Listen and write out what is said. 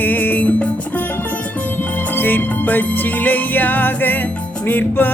சிற்பச் சிலையாக நிற்ப.